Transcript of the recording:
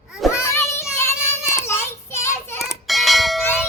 અમારી ચેનલને like, share, subscribe.